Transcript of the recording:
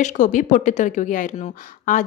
Gopi പൊട്ടിത്തെറിക്കുകയായിരുന്നു.